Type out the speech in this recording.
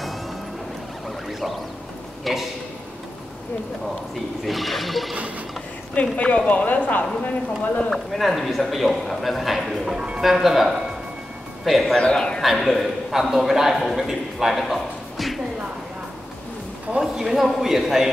คำถามที่สอง H อ๋อสี่สี่ หนึ่งประโยคบอกเลิกสาวที่ไม่มีคำว่าเลิก ไม่น่าจะมีสักประโยคครับ น่าจะหายไปเลย น่าจะแบบ fade ไปแล้วก็หายไปเลยตามตัวไม่ได้โทรไม่ติดไลน์ไม่ตอบ ใจร้ายอ่ะ เพราะว่าคีไม่ชอบคุยกับใคร